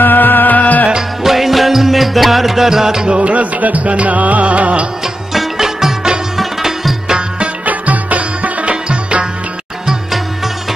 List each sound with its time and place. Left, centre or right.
0.0 s music: left
1.2 s music: centre
3.2 s music: right
5.0 s music: centre
7.1 s music: right
7.6 s music: right
8.8 s music: right